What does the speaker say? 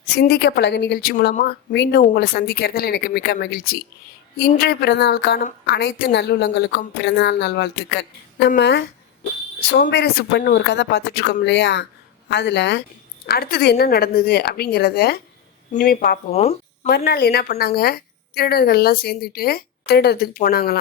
சிந்திக்க பழகு நிகழ்ச்சி மூலமாக மீண்டும் உங்களை சந்திக்கிறதுல எனக்கு மிக்க மகிழ்ச்சி. இன்றைய பிறந்தநாள் காணும் அனைத்து நல்லுள்ளங்களுக்கும் பிறந்தநாள் நல்வாழ்த்துக்கள். நம்ம சோம்பேறி சுப்பன் ஒரு கதை பார்த்துட்ருக்கோம் இல்லையா? அதில் அடுத்தது என்ன நடந்தது அப்படிங்கிறத இனிமேல் பார்ப்போம். மறுநாள் என்ன பண்ணாங்க, திருடர்கள்லாம் சேர்ந்துட்டு திருடறதுக்கு போனாங்களாம்.